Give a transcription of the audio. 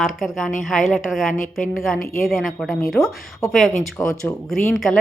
Marker కానీ, highlighter కానీ, pen కానీ ఏదైనా కూడా మీరు ఉపయోగించుకోవచ్చు. Green colour.